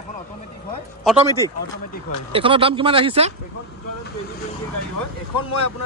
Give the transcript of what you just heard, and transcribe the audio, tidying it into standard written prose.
এখন অট'মেটিক হয়। Automatic. Automatic হয়। এইখনৰ দাম কিমান আহিছে? এইখন 2020 গাড়ী হয়। এইখন মই আপোনাৰ।